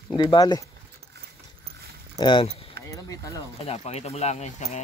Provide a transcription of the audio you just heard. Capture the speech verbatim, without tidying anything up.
Hindi bale. Ayan. Ay, alam mo yung talong. Ano, pakita mo lang eh. Siya.